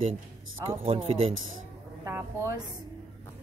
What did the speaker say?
Opo. Confidence. Tapos,